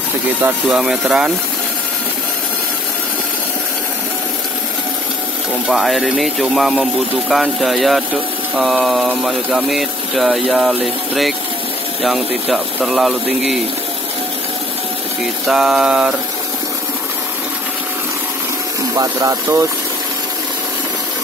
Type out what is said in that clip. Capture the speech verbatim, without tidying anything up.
Sekitar dua meteran. Pompa air ini cuma membutuhkan daya, eh, maksud kami daya listrik yang tidak terlalu tinggi, sekitar empat ratus.